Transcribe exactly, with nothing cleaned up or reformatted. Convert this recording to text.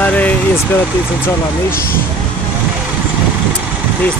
Här är inspelat i centrala Niš.